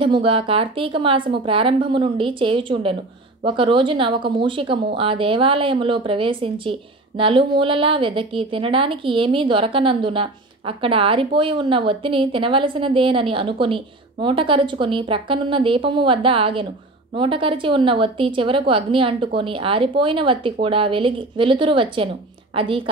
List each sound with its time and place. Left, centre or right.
0.0 s speech: right